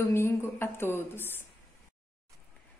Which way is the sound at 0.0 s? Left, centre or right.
Left.